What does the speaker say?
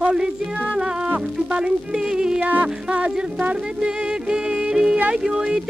Ole ya la valentía, ayer tarde te quería yo y